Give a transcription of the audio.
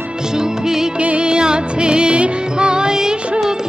সুখী কে আছে, হায় সুখী।